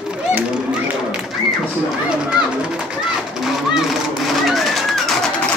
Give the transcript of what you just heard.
On va passer largement. On va.